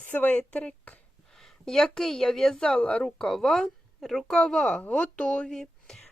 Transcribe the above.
Светрик, який я в'язала рукава, рукава готові.